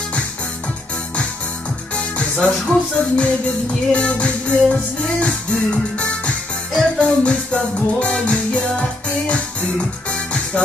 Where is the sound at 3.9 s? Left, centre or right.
Left.